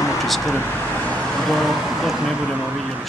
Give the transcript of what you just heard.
Pomoć i skrb dok ne budemo vidjeli.